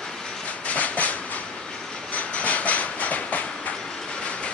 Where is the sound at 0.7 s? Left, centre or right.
Left.